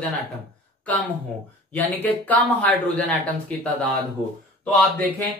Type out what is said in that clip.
Atom कम हो, यानी कि कम हाइड्रोजन एटम्स की तादाद हो। तो आप देखें।